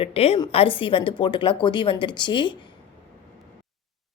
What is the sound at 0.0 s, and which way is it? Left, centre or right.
A woman's voice, left.